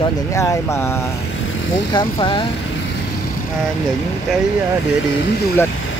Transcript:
Cho những ai mà muốn khám phá những cái địa điểm du lịch.